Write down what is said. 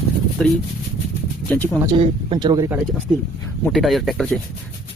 तरी ज्यांची कोणाचे पंचर वगैरे काढायचे असतील मोठे टायर ट्रॅक्टरचे.